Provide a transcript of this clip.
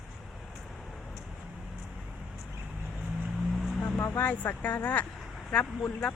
เรามาไหว้สักการะรับบุญรับ